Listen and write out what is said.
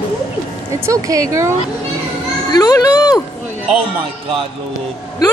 It's okay, girl. Lulu! Oh my God, Lulu.